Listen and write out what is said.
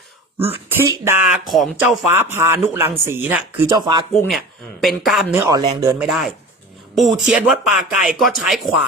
ธิดาของเจ้าฟ้าพานุรังสีน่ะคือเจ้าฟ้ากุ้งเนี่ยเป็นกล้ามเนื้ออ่อนแรงเดินไม่ได้ ปู่เทียนวัดป่าไก่ก็ใช้ขวา